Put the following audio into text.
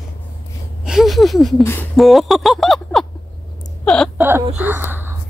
Bo.